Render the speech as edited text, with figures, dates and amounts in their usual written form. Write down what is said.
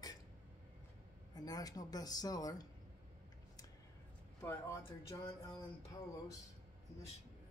A national bestseller by author John Allen Paulos.